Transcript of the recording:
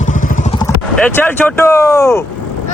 ए चल छोटू.